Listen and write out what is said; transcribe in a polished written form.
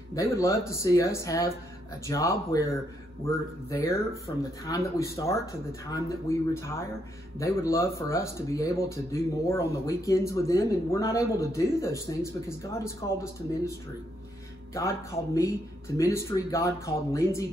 They would love to see us have a job where we're there from the time that we start to the time that we retire. They would love for us to be able to do more on the weekends with them, and we're not able to do those things because God has called us to ministry. God called me to ministry. God called Lindsay.